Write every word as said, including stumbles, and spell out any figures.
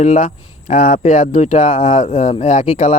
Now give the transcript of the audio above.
Pair দুইটা একই colour.